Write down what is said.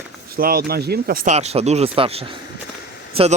Йшла одна жінка старша, дуже старша. Це до